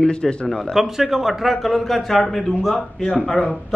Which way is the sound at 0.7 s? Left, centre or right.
Centre.